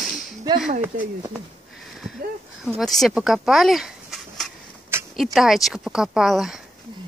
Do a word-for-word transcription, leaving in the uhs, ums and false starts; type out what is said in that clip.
Да, моя Таюся? Да? Вот все покопали. И Таечка покопала.